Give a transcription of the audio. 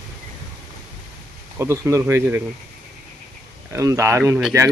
কত সুন্দর হয়েছে দেখুন, একদম দারুণ হয়েছে।